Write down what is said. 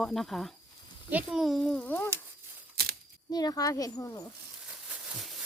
นะคะ เห็ดงูงู นี่นะคะเห็ดหูหนู